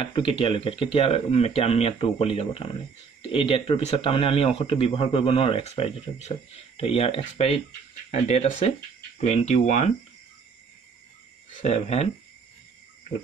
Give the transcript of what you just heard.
মেয়াদটো কেতিয়ালৈকে, কেতিয়া ম্যাদটো উকলি যাব? তাৰমানে এই ডেটটোৰ পিছত তাৰমানে আমি ঔষধটো ব্যৱহাৰ কৰিব নোৱাৰোঁ এক্সপায়াৰী ডেটৰ পিছত। তো ইয়াৰ এক্সপায়াৰী ডেট আছে 21/7।